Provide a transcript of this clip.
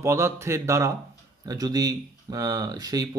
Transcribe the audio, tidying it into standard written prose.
পদার্থের দ্বারা যদি সেই